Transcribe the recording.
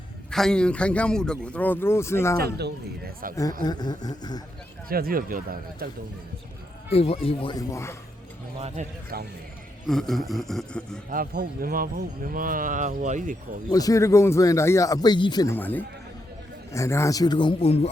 ခိုင်ခိုင်ခန့်မှုအတွက်ကိုသူတို့စဉ်းစား ကျောက်တုံးနေတယ်ဆောက် အင်းအင်းအင်းအင်း ကျွန်တော်ဒီလိုပြောတာပဲကျောက်တုံးနေတယ်ဆောက် အေးဘောအေးဘောအေးဘော။ မြန်မာထက်ကောင်းတယ် အင်းအင်းအင်းအင်း ဒါဖုတ်မြန်မာဖုတ်မြန်မာဟိုဟာကြီးတွေခေါ်ပြီး ဟိုရွှေတိဂုံဆိုရင်ဒါကြီးကအပိတ်ကြီးဖြစ်နေမှာလေ။အဲဒါရွှေတိဂုံပုံတူ။